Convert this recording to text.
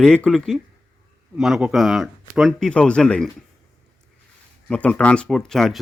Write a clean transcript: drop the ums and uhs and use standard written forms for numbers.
రేకులకి మనకు ఒక 20,000 అయినాయి మొత్తం ట్రాన్స్పోర్ట్ ఛార్జ్.